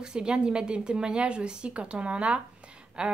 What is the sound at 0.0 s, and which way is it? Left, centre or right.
A woman's voice, centre.